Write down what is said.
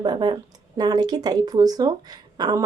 பவ. நாளைக்கு தைப்பூசம். ஆமாம்.